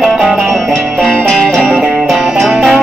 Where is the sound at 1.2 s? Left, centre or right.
Centre.